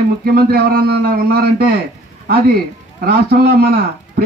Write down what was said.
ముఖ్యమంత్రి ఎవరన్నా ఉన్నారంటే అది రాష్ట్రంలో మన.